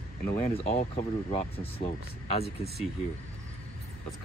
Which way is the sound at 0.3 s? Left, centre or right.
Centre.